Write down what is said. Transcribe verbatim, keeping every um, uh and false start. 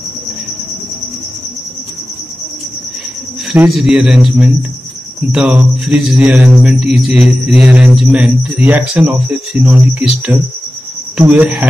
Fries rearrangement. The Fries rearrangement is a rearrangement reaction of a phenolic ester to a